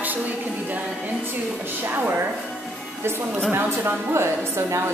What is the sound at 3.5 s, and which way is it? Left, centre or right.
A woman's voice, right.